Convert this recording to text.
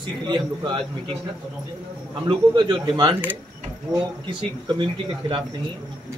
इसी के लिए हम लोग का आज मीटिंग था। हम लोगों का जो डिमांड है वो किसी कम्युनिटी के खिलाफ नहीं है।